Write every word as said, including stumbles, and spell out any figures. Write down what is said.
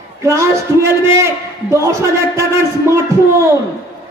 Class টুয়েলভে দশ হাজার টাকার স্মার্টফোন।